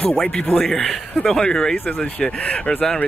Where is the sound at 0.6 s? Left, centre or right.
Centre.